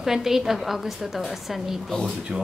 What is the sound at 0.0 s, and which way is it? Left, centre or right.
A woman's voice, centre.